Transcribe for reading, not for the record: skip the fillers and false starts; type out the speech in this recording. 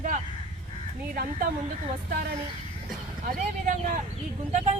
మీరంతా ముందుకు వస్తారని, అదేవిధంగా ఈ గుంతకల్.